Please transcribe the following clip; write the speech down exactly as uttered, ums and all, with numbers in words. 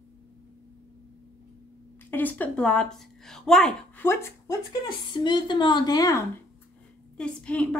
I just put blobs. Why? What's, what's gonna smooth them all down? This paintbrush.